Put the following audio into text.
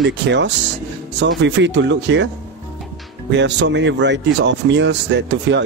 The kiosk. So feel free to look here. We have so many varieties of meals that to fill out.